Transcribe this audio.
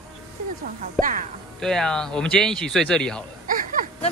这个床好大啊！对啊，我们今天一起睡这里好了。那。